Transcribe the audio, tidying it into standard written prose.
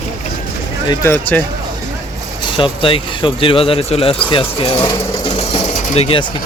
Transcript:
এইটা হচ্ছে সাপ্তাহিক সবজির বাজারে চলে আসছি আজকে আবার। দেখি আজকে।